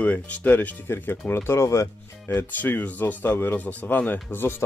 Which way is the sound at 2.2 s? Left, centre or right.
Left.